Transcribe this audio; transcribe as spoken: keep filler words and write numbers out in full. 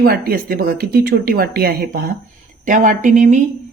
वाटी असते बघा, किती छोटी वाटी आहे पहा, त्या वाटीने मी.